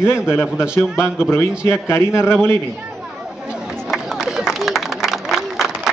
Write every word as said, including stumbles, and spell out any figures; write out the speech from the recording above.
Presidenta de la Fundación Banco Provincia, Karina Rabolini.